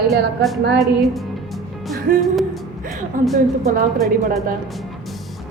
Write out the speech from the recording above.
ಇಲ್ಲೆಲ್ಲ ಕಟ್ ಮಾಡಿ ಅಂತೂ ಇಂತೂ ಪಲಾವ್ ರೆಡಿ ಮಾಡತ್ತ.